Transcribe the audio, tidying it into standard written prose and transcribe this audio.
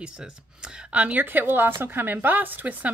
Pieces. Your kit will also come embossed with some